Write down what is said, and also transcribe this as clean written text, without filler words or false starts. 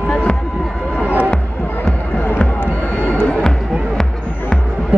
De